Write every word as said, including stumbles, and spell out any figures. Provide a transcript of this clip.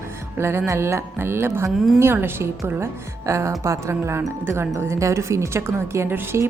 വളരെ നല്ല നല്ല ഭംഗിയുള്ള ഷേപ്പുള്ള പാത്രങ്ങളാണ്. ഇത് കണ്ടോ, ഇതിന്റെ ആ ഒരു ഫിനിഷൊക്കെ നോക്കി, അതിന്റെ ഒരു ഷേപ്പ്.